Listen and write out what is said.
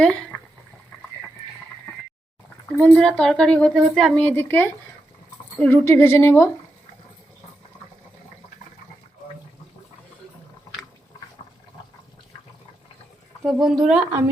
বন্ধুরা, তরকারি হতে হতে আমি এদিকে রুটি ভেজে নেব। তো বন্ধুরা, আমি